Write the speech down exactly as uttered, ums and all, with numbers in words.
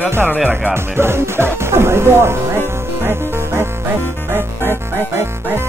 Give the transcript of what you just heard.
Realtà non era carne. Oh my God. Eh, eh, eh, eh, eh, eh, eh, eh.